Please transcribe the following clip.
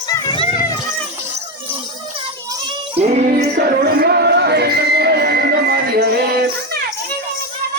நீ கருணமாரியவே.